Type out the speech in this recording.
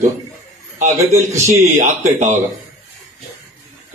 ಆ ಗದ್ದೆಯಲ್ಲಿ ಕೃಷಿ ಆಗ್ತಾ ಇತ್ತು ಆವಾಗ.